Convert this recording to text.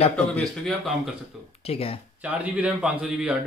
Laptop के base पे भी आप काम कर सकते हो। ठीक है। 4 GB RAM, 500 GB hard.